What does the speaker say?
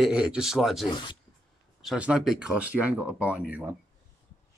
Here, it just slides in. So it's no big cost, you ain't got to buy a new one.